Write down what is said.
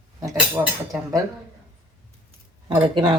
நல்ல சிவப்பு சம்பல். அதுக்கு நான்.